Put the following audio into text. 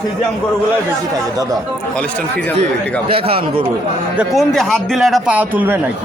Friesian গরুগুলাই বেশি থাকে দাদা। হলস্টাইন ফ্রিজিয়ান একটি গাভী। দেখান গরু যে কোন দিয়ে হাত দিলে একটা পা তুলবে নাকি।